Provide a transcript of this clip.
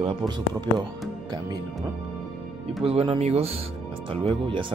Va por su propio camino, ¿no? Y pues bueno, amigos, hasta luego, ya saben.